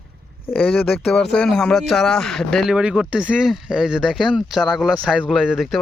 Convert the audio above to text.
এই যে দেখতে পাচ্ছেন আমরা চারা ডেলিভারি করতেছি। এই যে দেখেন চারাগুলোর সাইজগুলো, এই যে দেখতে।